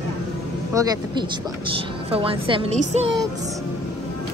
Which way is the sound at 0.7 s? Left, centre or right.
Centre.